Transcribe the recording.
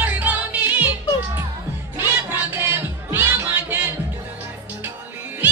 Worry about me. Me a problem, me a madden.